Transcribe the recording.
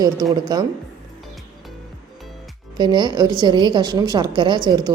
ചേർത്ത് കൊടുക്കാം. പിന്നെ ഒരു ചെറിയ കഷ്ണം ശർക്കര ചേർത്ത്.